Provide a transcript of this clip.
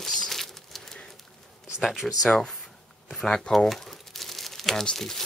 Statue itself, the flagpole, and the